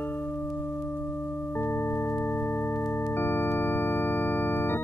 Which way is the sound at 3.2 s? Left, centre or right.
Left.